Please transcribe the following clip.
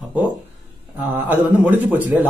அப்போ அது வந்து முடிஞ்சு போச்சு இல்லையா?